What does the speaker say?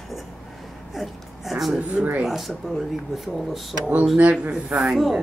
That's an impossibility with all the songs. We'll never find it.